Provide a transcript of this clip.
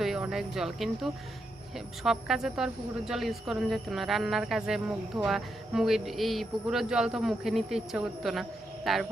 অনেক জল, কিন্তু সব কাজে তো আর পুকুরের জল ইউজ করা যেত না। রান্নার কাজে মুখ ধোয়া, মুখের এই পুকুরের জল তো মুখে নিতে ইচ্ছা করতো না। তারপর।